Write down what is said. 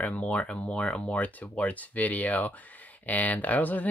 And more and more and more towards video. And I also